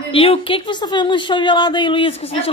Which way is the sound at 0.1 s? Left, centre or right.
Left.